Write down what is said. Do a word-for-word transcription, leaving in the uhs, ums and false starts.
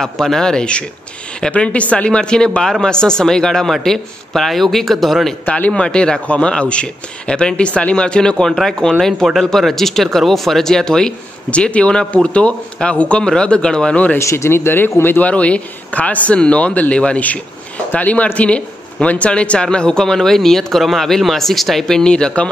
આપવાના રહેશે. એપ્રેન્ટિસ તાલીમાર્થીને બાર માસના સમયગાળા માટે પ્રાયોગિક ધોરણે તાલીમ માટે રાખવામાં આવશે. એપ્રેન્ટિસ તાલીમાર્થીઓને contract online portal પર રજીસ્ટર કરવો ફરજિયાત હોય, જે તેઓના પૂરતો આ હુકમ રદ ગણવાનો રહેશે, જેની દરેક ઉમેદવારોએ ખાસ નોંધ લેવાની છે. તાલીમાર્થીને વંચાણે ચારના હુકમ અન્વયે નિયત કરવામાં આવેલ માસિક સ્ટાઇપેન્ડની રકમ.